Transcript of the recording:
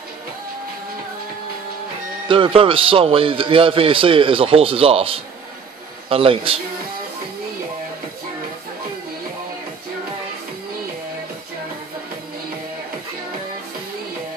The perfect song when the only thing you see is a horse's arse and links.